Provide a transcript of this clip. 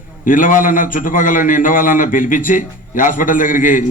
ఇళ్ళ వాళ్ళన్న చుట్టుపక్కల ఇళ్ళ వాళ్ళన్న పిలిపించి ఈ హాస్పిటల్ దగ్గరికి.